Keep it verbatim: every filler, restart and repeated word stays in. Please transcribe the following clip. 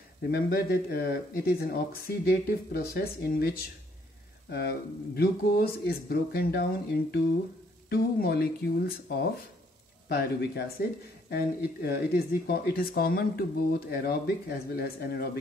Remember that uh, it is an oxidative process in which uh, glucose is broken down into two molecules of pyruvic acid, and it, uh, it is the it is common to both aerobic as well as anaerobic.